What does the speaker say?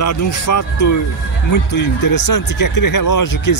Um fato muito interessante, que é aquele relógio que